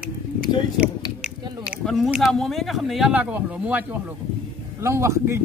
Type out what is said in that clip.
Kon Moussa moomee nga xam ne Yàllaa ko wax loo, mu wàcc wax loo ko la mu wax ngay.